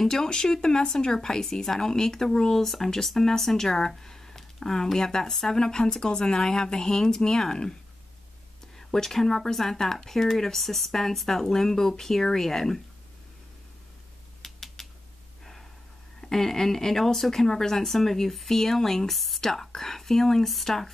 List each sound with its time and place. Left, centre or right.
0.0 s speech: centre
8.7 s speech: centre
14.4 s typing: centre
16.2 s speech: centre